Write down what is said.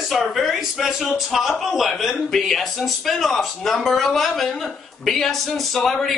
It's our very special top 11 BSN spinoffs, number 11, BSN Celebrity